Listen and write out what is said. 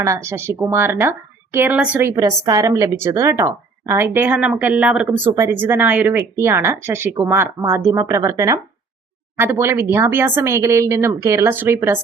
ശശികുമാറിന് കേരളശ്രീ പുരസ്കാരം ലഭിച്ചത് കേട്ടോ. ഇദ്ദേഹം നമുക്കെല്ലാവർക്കും സുപരിചിതനായ ഒരു വ്യക്തിയാണ് ശശികുമാർ. മാധ്യമ പ്രവർത്തനം, അതുപോലെ വിദ്യാഭ്യാസ മേഖലയിൽ നിന്നും കേരളശ്രീ.